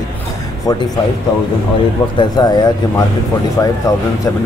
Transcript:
45,000 और एक वक्त ऐसा आया कि मार्केट 45,700।